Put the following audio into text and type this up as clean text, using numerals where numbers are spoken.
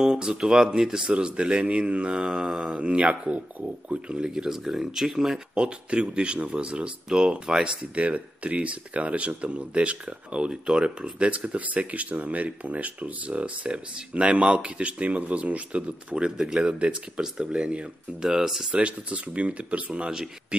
Затова дните са разделени на няколко, които, нали, ги разграничихме. От 3 годишна възраст до 29-30, така наречената младежка аудитория плюс детската, всеки ще намери по нещо за себе си. Най-малките ще имат възможността да творят, да гледат детски представления, да се срещат с любимите персонажи.